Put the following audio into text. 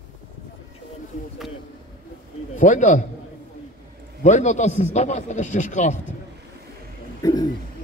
Freunde, wollen wir, dass es nochmal so richtig kracht?